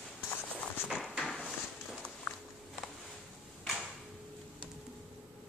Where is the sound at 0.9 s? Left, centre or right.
Centre.